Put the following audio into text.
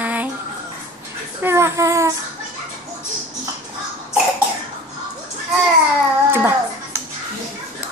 บ๊ายบาย จุ๊บะ